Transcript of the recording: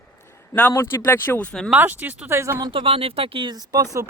Na multiplexie ósmym. Maszt jest tutaj zamontowany w taki sposób.